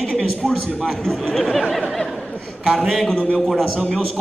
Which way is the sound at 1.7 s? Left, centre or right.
Centre.